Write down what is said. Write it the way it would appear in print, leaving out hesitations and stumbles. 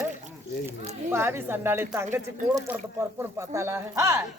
பாவி சண்டாளி தங்கச்சி கூட பிறந்த பொறப்புன்னு பார்த்தாளா?